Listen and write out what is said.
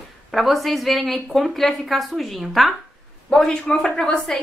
Pra vocês verem aí como que ele vai ficar sujinho, tá? Bom, gente, como eu falei pra vocês,